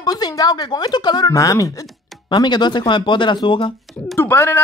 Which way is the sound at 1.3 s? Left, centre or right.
Left.